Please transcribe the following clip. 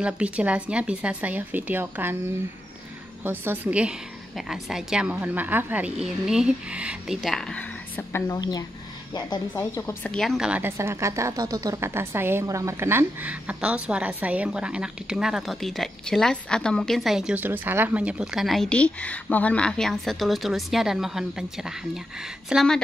Lebih jelasnya bisa saya videokan khusus nggih, WA saja. Mohon maaf hari ini tidak sepenuhnya. Ya, tadi saya cukup sekian. Kalau ada salah kata atau tutur kata saya yang kurang berkenan, atau suara saya yang kurang enak didengar atau tidak jelas, atau mungkin saya justru salah menyebutkan ID, mohon maaf yang setulus-tulusnya dan mohon pencerahannya. Selamat.